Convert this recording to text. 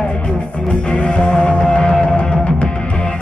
You'll see it all.